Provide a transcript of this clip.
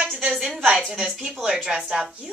To those invites where those people are dressed up, you